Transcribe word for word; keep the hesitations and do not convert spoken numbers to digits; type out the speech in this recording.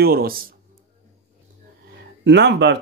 Euros. Number.